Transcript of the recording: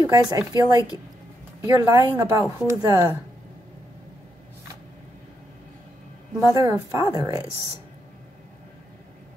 You guys, I feel like you're lying about who the mother or father is.